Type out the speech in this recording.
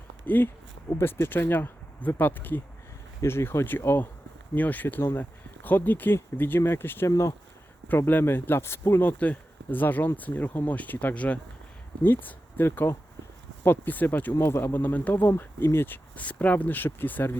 I ubezpieczenia, wypadki, jeżeli chodzi o nieoświetlone chodniki. Widzimy jakieś ciemno, problemy dla wspólnoty, zarządcy nieruchomości. Także nic, tylko podpisywać umowę abonamentową i mieć sprawny, szybki serwis.